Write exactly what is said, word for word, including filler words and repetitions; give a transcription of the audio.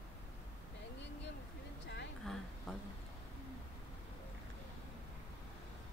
Mẹ nghiêng nghiêng một phía bên trái. À, có rồi.